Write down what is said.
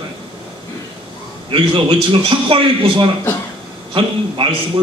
여기서 원칙을 확고하게 고수하라 하는 말씀을.